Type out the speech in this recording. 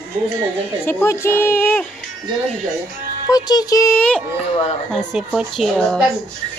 Si Puchi! Puchi! Ay, si Puchi, oh.